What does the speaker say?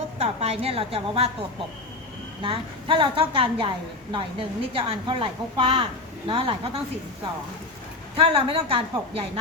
ต่อไปเนี่ยเราจะมาวาดตัวปก นะ ถ้าเราต้องการใหญ่หน่อยหนึ่งนี่จะอันเขาไหล่เขากว้างเนาะไหล่เขาต้อง42ถ้าเราไม่ต้องการปกใหญ่